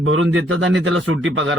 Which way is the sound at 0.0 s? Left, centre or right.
Right.